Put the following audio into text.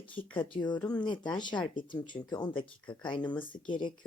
Dakika diyorum. Neden? Şerbetim çünkü 10 dakika kaynaması gerekiyor.